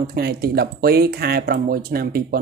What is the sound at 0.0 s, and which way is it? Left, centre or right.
Speech, right.